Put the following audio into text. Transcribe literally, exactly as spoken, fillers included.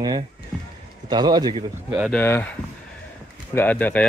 Ditaruh aja gitu, nggak ada nggak ada kayak.